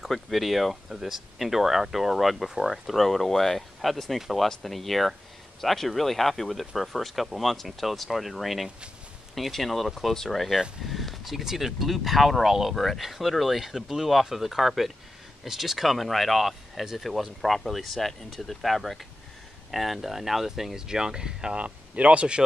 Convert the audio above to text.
Quick video of this indoor-outdoor rug before I throw it away. Had this thing for less than a year. I was actually really happy with it for the first couple months until it started raining. I can get you in a little closer right here. So you can see there's blue powder all over it. Literally, the blue off of the carpet is just coming right off as if it wasn't properly set into the fabric. And now the thing is junk. It also shows